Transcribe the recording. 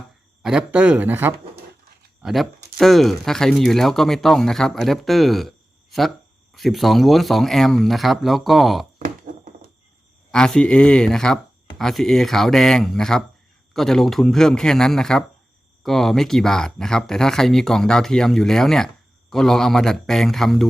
อะแดปเตอร์นะครับ อะแดปเตอร์ถ้าใครมีอยู่แล้วก็ไม่ต้องนะครับอะแดปเตอร์สัก 12 โวลต์ 2 แอมป์นะครับ แล้วก็ RCA นะครับ RCA ขาวแดงนะครับ ก็จะลงทุนเพิ่มแค่นั้นนะครับ ก็ไม่กี่บาทนะครับ แต่ถ้าใครมีกล่องดาวเทียมอยู่แล้วเนี่ย ก็ลองเอามาดัดแปลงทำดู